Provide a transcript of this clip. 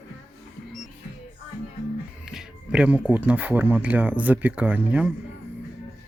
Прямокутна форма для запікання.